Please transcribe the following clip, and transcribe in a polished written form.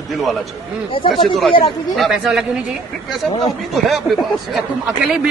दिल वाला चाहिए। पैसे तो राखी जी। पैसा वाला क्यों नहीं चाहिए? पैसा तो अभी तो है अपने पास। तुम अकेले।